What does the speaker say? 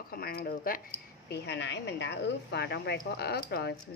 Không ăn được á, vì hồi nãy mình đã ướp và trong đây có ớt rồi.